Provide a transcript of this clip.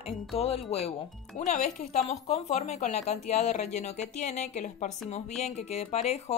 En todo el huevo. Una vez que estamos conforme con la cantidad de relleno que tiene, que lo esparcimos bien, que quede parejo,